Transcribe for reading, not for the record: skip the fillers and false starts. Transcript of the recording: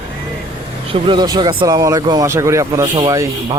সুপ্রিয় দর্শক, আসসালামু আলাইকুম। আশা করি আপনারা সবাই ভালো।